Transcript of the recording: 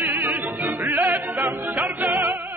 Let them Chardin.